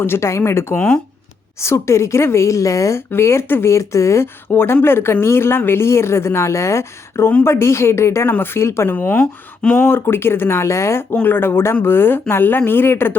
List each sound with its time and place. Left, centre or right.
0.0 s a woman's voice: left
3.1 s a woman's voice: left
4.5 s a woman's voice: left
8.3 s speech: left
11.1 s speech: left